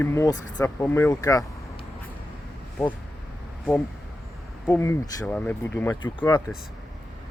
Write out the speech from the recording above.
Мозг ця помилка помучила, не буду матюкатись.